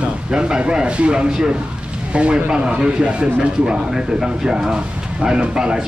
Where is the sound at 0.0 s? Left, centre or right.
Right.